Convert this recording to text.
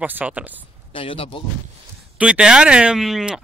Vosotros. No, yo tampoco. Tuitear,